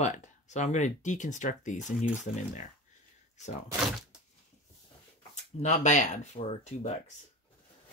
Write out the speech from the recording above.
So I'm going to deconstruct these and use them in there. So not bad for $2.